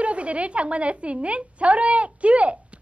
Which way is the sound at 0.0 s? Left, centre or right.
Right.